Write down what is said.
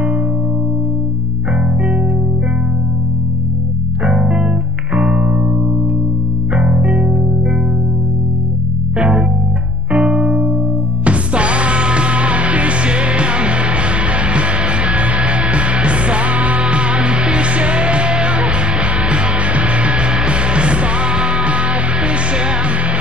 Stop fishing. Sun fishing. Stop fishing.